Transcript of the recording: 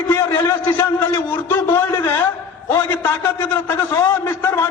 Railway station ನಲ್ಲಿ Urdu board ಇದೆ, ಹೋಗಿ ತಾಕತ್ತಿದ್ರೆ ತಗಸೋ ಮಿಸ್ಟರ್.